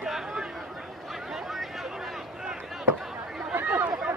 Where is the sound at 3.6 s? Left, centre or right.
Right.